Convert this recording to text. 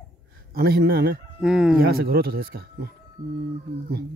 आना हिन्ना ना यहाँ से ग्रोथ होता है इसका।